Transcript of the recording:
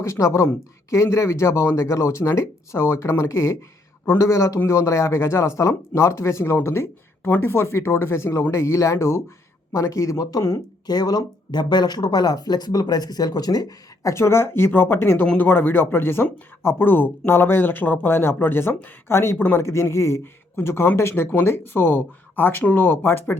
రామకృష్ణాపురం కేంద్రీయ విద్యాభవన్ దగ్గరలో వచ్చిందండి. సో ఇక్కడ మనకి 2950 గజాల స్థలం నార్త్ ఫేసింగ్లో ఉంటుంది. 24 ఫీట్ రోడ్డు ఫేసింగ్లో ఉండే ఈ ల్యాండ్ మనకి ఇది మొత్తం కేవలం 70 లక్షల రూపాయల ఫ్లెక్సిబుల్ ప్రైస్కి సేల్కి వచ్చింది. యాక్చువల్గా ఈ ప్రాపర్టీని ఇంతకుముందు కూడా వీడియో అప్లోడ్ చేసాం. అప్పుడు 45 లక్షల రూపాయలని అప్లోడ్ చేసాం. కానీ ఇప్పుడు మనకి దీనికి కొంచెం కాంపిటీషన్ ఎక్కువ ఉంది. So ఆక్షన్లో participate.